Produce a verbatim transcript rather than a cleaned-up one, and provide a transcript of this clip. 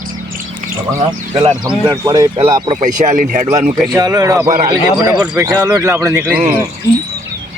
પેલા સમજણ પડે પેલા આપણે પૈસા આલીને હેડવાનું. પૈસા આલો હેડો, આપણે નીકળી જઈએ. ફટાફટ પૈસા આલો એટલે આપણે નીકળી જઈએ.